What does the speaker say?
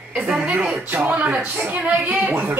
Is that nigga chewing on a chicken nugget?